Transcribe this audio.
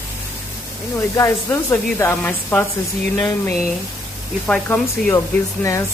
Anyway, guys, those of you that are my Spartans, you know me. If I come to your business,